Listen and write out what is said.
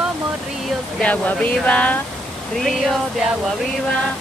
Como ríos de agua viva, ríos de agua viva.